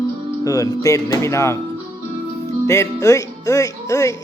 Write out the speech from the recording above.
เหินเต้นเลยพี่น้อง เต้นเอ้ยเอ้ยเอ้ย